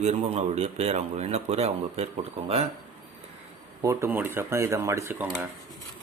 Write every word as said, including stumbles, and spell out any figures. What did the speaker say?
விரும்பும் நபருடைய பேர், அவங்க என்ன பேர் அவங்க பேர் போட்டுக்கோங்க. போட்டு முடிச்சப்பறம் இதை மடிச்சுக்கோங்க.